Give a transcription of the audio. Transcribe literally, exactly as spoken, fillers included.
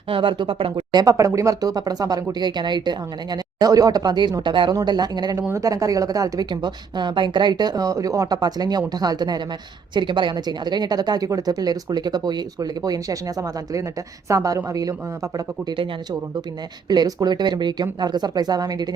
വറുത്തു, പപ്പടം കൂടി പപ്പടം കൂടി വറുത്തു, പപ്പടം സാമ്പാറും കൂട്ടി കഴിക്കാനായിട്ട്. അങ്ങനെ ഞാൻ ഒരു ഓട്ടപ്രാന്തി ഇരുന്നു കേട്ടോ. വേറെ ഒന്നും കൊണ്ടല്ല, ഇങ്ങനെ രണ്ട് മൂന്ന് തരം കറികളൊക്കെ കാലത്ത് വെക്കുമ്പോൾ ഭയങ്കരമായിട്ട് ഒരു ഓട്ടപ്പാച്ചിൽ തന്നെയാവും കേട്ടോ കാലത്ത് നേരം ശരിക്കും പറയാന്ന് വെച്ച് കഴിഞ്ഞാൽ. അത് കഴിഞ്ഞിട്ട് അതൊക്കെ ആക്കി കൊടുത്ത് പിള്ളേർ സ്കൂളിലേക്കൊക്കെ പോയി. സ്കൂളിലേക്ക് പോയതിന് ശേഷം ഞാൻ സമാധാനത്തിൽ ഇരുന്നിട്ട് സാമ്പാറും അവിയലും പപ്പടമൊക്കെ കൂട്ടിയിട്ട് ഞാൻ ചോറുണ്ടു. പിന്നെ പിള്ളേർ സ്കൂൾ വിട്ട് വരുമ്പോഴേക്കും അവർക്ക് സർപ്രൈസ് ആവാൻ വേണ്ടിയിട്ട്.